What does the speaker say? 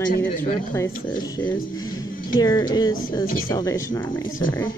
I needed to replace those shoes. Here is the Salvation Army, sorry.